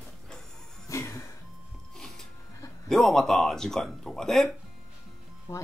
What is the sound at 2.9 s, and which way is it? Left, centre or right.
Speech, centre.